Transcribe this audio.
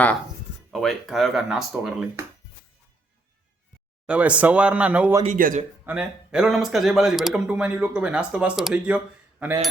હા, હવે ખાયો કા નાસ્તો કરી લઈ. તો ભાઈ, સવારના 9 વાગી ગયા છે અને હેલો, નમસ્કાર, જય Balaji, welcome to my new vlog. તો ભાઈ, નાસ્તો બાસ્તો થઈ ગયો અને.